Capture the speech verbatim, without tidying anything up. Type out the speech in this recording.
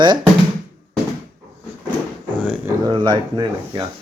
এ ঘরে লাইট নেই নাকি? আছে।